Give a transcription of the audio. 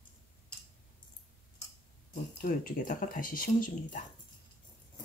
이것도 이쪽에다가 다시 심어줍니다.